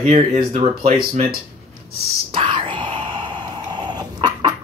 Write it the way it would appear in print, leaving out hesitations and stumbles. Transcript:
Here is the replacement Starry.